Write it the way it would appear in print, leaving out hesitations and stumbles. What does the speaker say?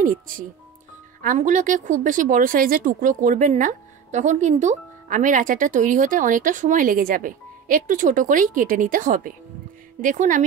নিচ্ছি। আমগুলোকে খুব বেশি বড় সাইজের টুকরো করবেন না, তখন কিন্তু আমের আচারটা তৈরি হতে অনেকটা সময় লেগে যাবে। একটু ছোট করেই কেটে নিতে হবে। দেখুন, আমি